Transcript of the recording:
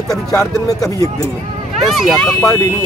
कभी 4 दिन में, कभी 1 दिन में, ऐसे आता, पर डे नहीं।